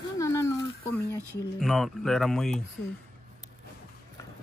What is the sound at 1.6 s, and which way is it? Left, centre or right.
Speech, centre.